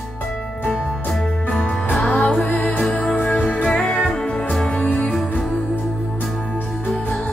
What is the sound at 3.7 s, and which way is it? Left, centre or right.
Music, centre.